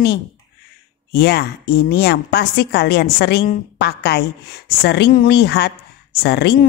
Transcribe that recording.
Ini. Ya, ini yang pasti kalian sering pakai, sering lihat, sering.